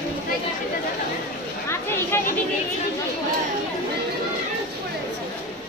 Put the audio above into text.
আচ্ছা, এখানে।